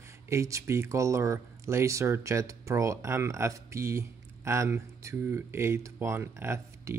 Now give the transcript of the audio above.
HP Color LaserJet Pro MFP M281FD.